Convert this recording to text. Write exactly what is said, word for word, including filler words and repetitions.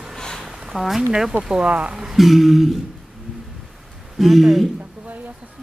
可愛いんだよ、ポポは。あなたよりひゃくばい優しい。